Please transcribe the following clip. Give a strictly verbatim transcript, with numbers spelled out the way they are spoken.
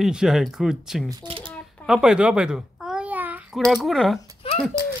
Iya, kucing. Apa itu? Apa itu? Oh ya. Kura-kura.